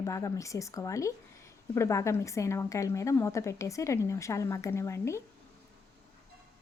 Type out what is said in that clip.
బాగా మిక్స్ చేసుకోవాలి. ఇప్పుడు బాగా మిక్స్ అయిన వంకాయల మీద మూత పెట్టేసి 2 నిమిషాలు మగ్గనివ్వండి.